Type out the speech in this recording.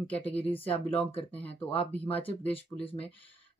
Category से आप belong करते हैं तो आप भी हिमाचल प्रदेश पुलिस में।